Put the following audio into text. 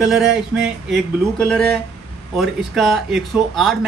Colour है इसमें, एक ब्लू कलर है और इसका 108।